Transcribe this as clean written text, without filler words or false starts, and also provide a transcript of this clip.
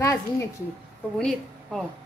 Vasinho aqui. Ficou bonito? Ó.